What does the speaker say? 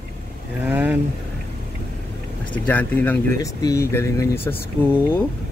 Yan. Estudyante ng UST, galingan nyo sa school.